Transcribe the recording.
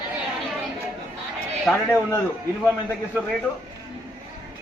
Saturday ఉండదు. Uniform ఎంతకి ఇస్తారు రేటు?